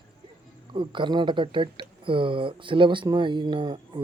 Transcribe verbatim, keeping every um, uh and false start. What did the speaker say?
Karnataka TET ಸಿಲೆಬಸ್ನ ಈಗ.